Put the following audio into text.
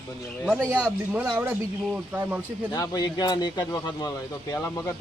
મને યાર, મને આવડે બીજી, હું ટ્રાય મળશે ફેર. ના ભાઈ, એક જણાને એક જ વખત મળે તો પેલા મગજ.